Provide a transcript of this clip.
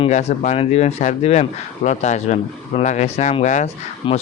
গাছে পানি দিবেন, সার দিবেন, লতা আসবে না। এখন লাগাইছেন আম গাছ।